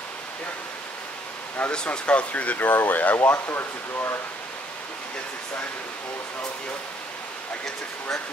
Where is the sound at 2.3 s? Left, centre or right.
Left.